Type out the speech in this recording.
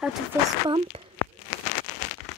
Out of this bump.